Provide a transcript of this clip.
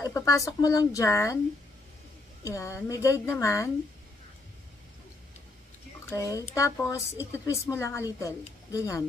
Ipapasok mo lang dyan. Ayan, may guide naman. Okay, tapos, ito-twist mo lang a little. Ganyan.